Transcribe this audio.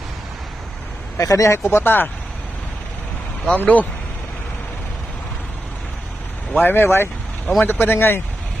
ไอ้คันนี้ให้คูโบต้า ลองดู ไหวไม่ไหวว่ามันจะเป็นยังไง